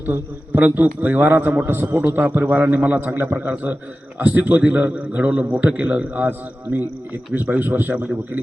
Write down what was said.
होतं, परंतु परिवाराचा मोठा सपोर्ट होता. परिवाराने मला चांगल्या प्रकारचं अस्तित्व दिलं, घडवलं, मोठं केलं. आज मी 21-22 वर्षामध्ये वकिली.